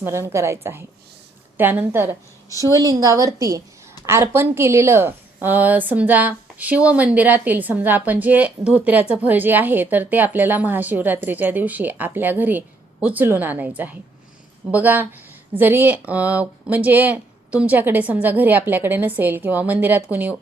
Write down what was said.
स्मरण करायचं आहे. त्यानंतर शिवलिंगावरती अर्पण केलेलं समजा शिवमंदिरातील समजा आपण जे धोत्र्याचं फळ जे आहे तर ते आपल्याला महाशिवरात्रीच्या दिवशी आपल्या घरी उचलून आणायचं आहे. बघा, जरी म्हणजे तुमच्याकडे समजा घरी आपल्याकडे नसेल किंवा मंदिरात कोणी.